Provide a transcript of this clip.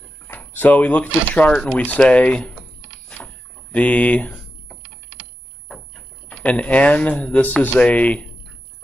So we look at the chart and we say an N, this is a